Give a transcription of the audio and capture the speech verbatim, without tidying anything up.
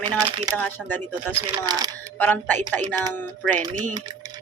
May nakakita nga siyang ganito. Tapos may mga parang tai-tai ng preni.